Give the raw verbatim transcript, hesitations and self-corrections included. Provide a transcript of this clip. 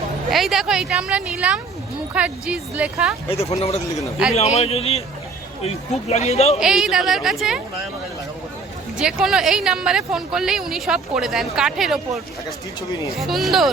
এই দেখো, এইটা আমরা নিলাম, মুখার্জিজ লেখা। এই তো ফোন নাম্বারটা লিখে নাও। তুমি আমায় যদি ওই হুক লাগিয়ে দাও। এই দাদার কাছে যে কোনো এই নাম্বারে ফোন করলেই উনি সব করে দেন কাঠের ওপর। একটা স্টিল ছবি নিয়ে। সুন্দর।